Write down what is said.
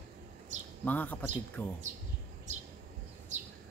Mga kapatid ko,